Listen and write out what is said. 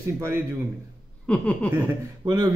Em parede úmida. Quando eu